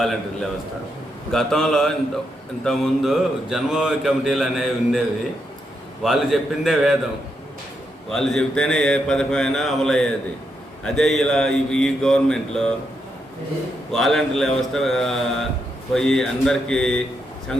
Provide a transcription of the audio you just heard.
వాలంటీర్ల వ్యవస్థ గతంలో ఇంతకుముందు జన్మభూమి కమిటీలు అనేవి ఉండేవి. వాళ్ళు చెప్పిందే వేదం, వాళ్ళు చెబితేనే ఏ పథకమైనా అమలయ్యేది. అదే ఇలా ఈ గవర్నమెంట్లో వాలంటీర్ల వ్యవస్థ పోయి అందరికీ.